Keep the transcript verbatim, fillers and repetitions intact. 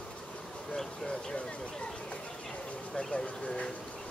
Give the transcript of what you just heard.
对对对对，待在一些。